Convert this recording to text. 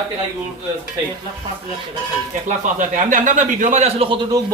টাকা এগুলো? 1,05,000 টাকা। 1,05,000 টাকা। আমরা ভিডিওর মাঝে আসলে কতটুকু।